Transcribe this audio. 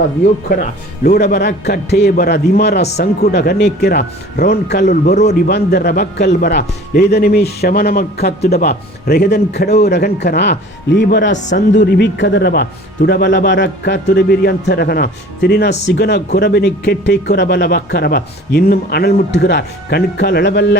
வியோக்கரா லூடபரக்க டேபர திமர சங்குட கனேக்கிரா Ron கல்லுல் பரோ ரிபந்தர பக்கல் பரா லேதனிமே சமனம கத்துடபா ரெகதன் கடோ ரகன்கரா லீபரா சந்து ரிபிக்கதரபா துடபலபரக்கா துரபிரியந்தரகனா திரினா சிகன குரபினி கெட்டை குரபல பக்கரபா. இன்னும் அனல் முட்டுகிறார். கணுக்கால் அளவல்ல.